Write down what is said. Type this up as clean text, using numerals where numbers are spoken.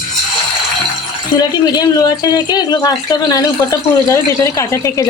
চুলাটি medium লো আছে রেখে এগুলো ভাজতে হবে, নাহলে উপরটা পুড়ে যাবে, ভেতরে কাঁচা থেকে যাবে।